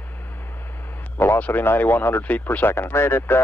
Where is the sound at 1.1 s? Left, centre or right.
Left.